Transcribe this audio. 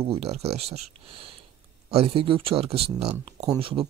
Buydu arkadaşlar. Arife Gökçe arkasından konuşulup.